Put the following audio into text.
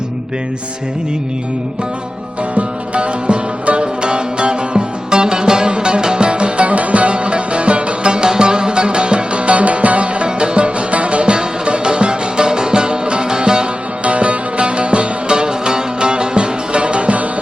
Ben seninim.